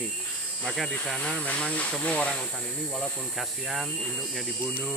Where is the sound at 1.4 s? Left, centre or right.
Left.